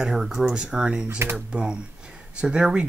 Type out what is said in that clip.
Her gross earnings there, boom. So there we